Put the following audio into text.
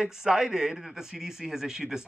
Excited that the CDC has issued this